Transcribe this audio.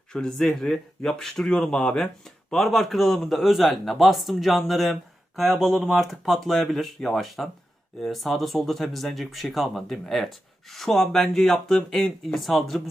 Şöyle zehri yapıştırıyorum abi. Barbar Kralımın da özelliğine bastım canlarım. Kaya balonum artık patlayabilir yavaştan. Sağda solda temizlenecek bir şey kalmadı değil mi? Evet. Şu an bence yaptığım en iyi saldırı bu.